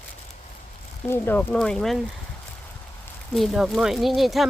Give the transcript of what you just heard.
นี่ดอกน้อยมัน นี่ดอกน้อย นี่ถ้า